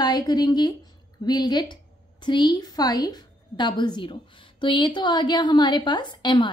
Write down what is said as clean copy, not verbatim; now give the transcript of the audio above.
करेंगे, we'll get 3500। तो ये तो आ गया हमारे पास MRL।